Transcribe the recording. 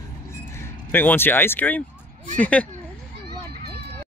Think wants your ice cream?